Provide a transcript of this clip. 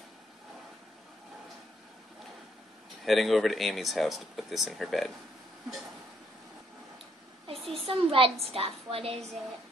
Heading over to Amy's house to put this in her bed. I see some red stuff. What is it?